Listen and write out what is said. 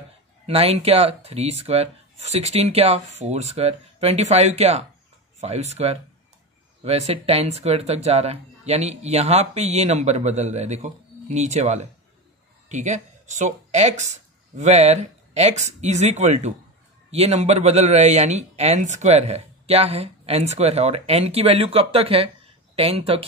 9 क्या 3 स्क्वायर, 16 क्या 4 स्क्वायर, 25 क्या 5 स्क्वायर, वैसे 10 स्क्वायर तक जा रहा है। यानी यहाँ पे ये नंबर बदल रहा है, देखो नीचे वाले, ठीक है। So x where x is equal to, ये नंबर बदल रहा है यानी n square है, क्या है, n square है, और n की वैल्यू कब तक है, 10 तक।